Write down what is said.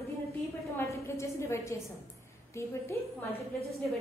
దీన్ని టీ పెట్టి మల్టిప్లై చేసి డివైడ్ చేసాం. టీ పెట్టి మల్టిప్లై చేసి డివైడ్.